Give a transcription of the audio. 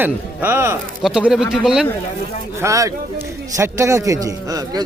হ্যাঁ। কত করে বিক্রি করলেন? 60 টাকা কেজি।